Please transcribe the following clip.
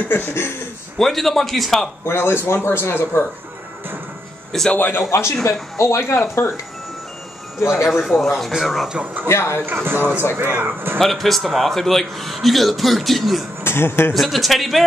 When do the monkeys come? When at least one person has a perk. Is that why? No, I should have been. Oh, I got a perk. Like every 4 rounds. Yeah, no, it's like round. I'd have pissed them off. They'd be like, you got a perk, didn't you? Is it the teddy bear?